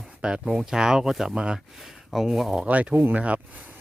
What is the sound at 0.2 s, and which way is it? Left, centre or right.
Speech, centre.